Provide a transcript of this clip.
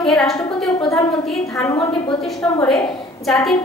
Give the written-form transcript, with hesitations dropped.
রাষ্ট্রপতি ও প্রধানমন্ত্রী ধানমন্ডি 32 নম্বরে জাতির।